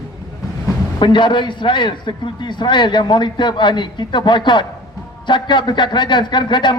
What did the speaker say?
Penjara Israel, security Israel yang monitor ni, kita boycott. Cakap dekat kerajaan, sekarang kerajaan.